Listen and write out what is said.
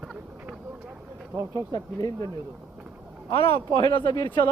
Top çok sert, bileğim dönüyordu. Anam Poyraz'a bir çalım.